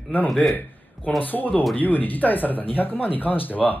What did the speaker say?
なので、この騒動を理由に辞退された200万に関しては、